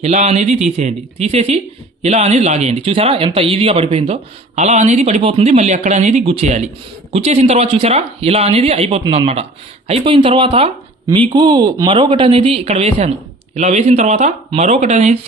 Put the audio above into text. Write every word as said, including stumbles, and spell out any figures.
ఇలా అనేది తీసేయండి. తీసేసి ఇలా అనేది లాగేయండి. చూసారా ఎంత ఈజీగా పడిపోయిందో? అలా అనేది పడిపోతుంది. మళ్ళీ అక్కడ అనేది గుచ్చేయాలి. గుచ్చేసిన తర్వాత చూసారా, ఇలా అనేది అయిపోతుంది అనమాట. అయిపోయిన తర్వాత మీకు మరొకటి అనేది ఇక్కడ వేసాను. ఇలా వేసిన తర్వాత మరొకటి అనేది.